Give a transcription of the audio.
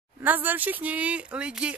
Nazdar všichni lidi.